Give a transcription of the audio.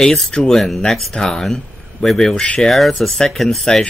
8th June next time, we will share the second session.